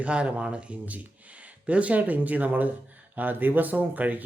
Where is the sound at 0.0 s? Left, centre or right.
Centre.